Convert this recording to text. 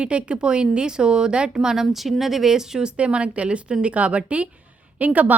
Heat ఎక్కిపోయింది. So that మనం చిన్నది వేసి చూస్తే మనకు తెలుస్తుంది కాబట్టి ఇంకా.